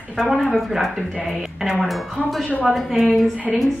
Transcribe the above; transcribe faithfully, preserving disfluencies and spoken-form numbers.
If I want to have a productive day and I want to accomplish a lot of things, hitting